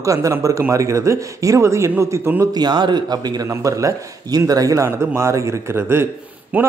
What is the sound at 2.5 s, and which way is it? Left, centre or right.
Speech, right.